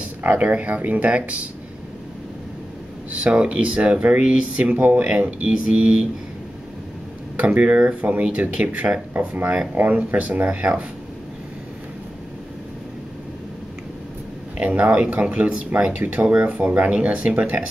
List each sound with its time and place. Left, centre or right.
0.4 s speech: right
3.1 s speech: right
7.3 s speech: right
9.9 s speech: right
14.6 s speech: right